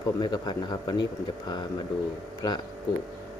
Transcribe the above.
ผมเอกพันธ์นะครับ วันนี้ผมจะพามาดูพระกุ